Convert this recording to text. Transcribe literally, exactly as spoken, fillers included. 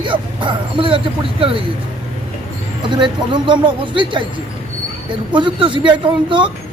আমাদের কাছে পরিষ্কার হয়ে গেছে। অতএব এর তদন্ত আমরা অবশ্যই চাইছি, এর উপযুক্ত সিবিআই তদন্ত হোক।